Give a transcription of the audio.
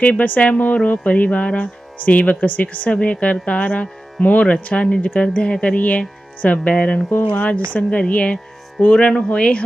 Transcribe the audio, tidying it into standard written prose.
बसै मोरो परिवारा, सेवक सिख सभै करतारा। मो रच्छा निज कर दै करियै, सब बैरन को आज संघरियै। पूरन होए।